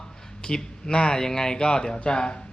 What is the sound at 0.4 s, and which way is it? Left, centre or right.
Speech, left.